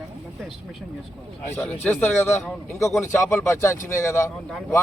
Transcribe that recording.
అంతా ఎస్టిమేషన్ చేసుకోవాలి. సరే, చేస్తారు కదా. ఇంకా కొన్ని చేపలు బచ్చాయించినాయి కదా.